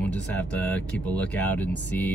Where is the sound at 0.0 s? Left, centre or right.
Centre.